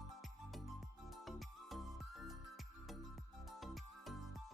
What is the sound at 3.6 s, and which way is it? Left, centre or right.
Music, centre.